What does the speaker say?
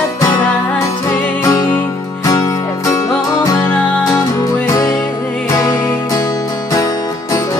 That I take, every moment I'm away.